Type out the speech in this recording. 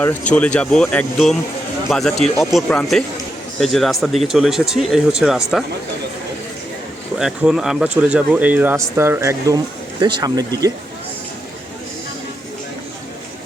আর চলে যাব একদম বাজারটির অপর প্রান্তে। এই যে রাস্তার দিকে চলে এসেছি, এই হচ্ছে রাস্তা। তো এখন আমরা চলে যাব এই রাস্তার একদম সামনের দিকে।